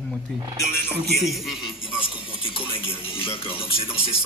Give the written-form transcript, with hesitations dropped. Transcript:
Montrer. Écoutez. Il va se comporter comme un guerrier. D'accord. Donc c'est dans ces